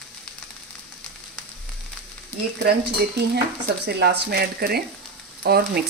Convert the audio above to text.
ये क्रंच देती हैं, सबसे लास्ट में ऐड करें और मिक्स।